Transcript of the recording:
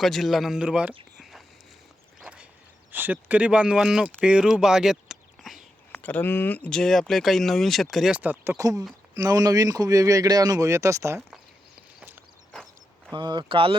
जिल्हा नंदुरबार. शेतकरी बांधवांनो, पेरू बागेत, कारण जे आपले काही नवीन शेतकरी असतात तर खूप नवनवीन खूप वेगवेगळे अनुभव येत असतात. काल.